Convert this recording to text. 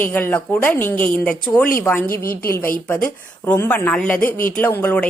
கூட நீங்க இந்த சோழி வாங்கி வீட்டில் வைப்பது ரொம்ப நல்லது. வீட்டில் உங்களுடைய